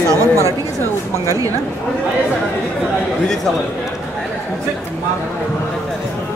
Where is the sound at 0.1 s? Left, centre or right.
Right.